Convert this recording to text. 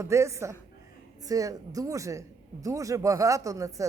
Одеса — це дуже, дуже багато.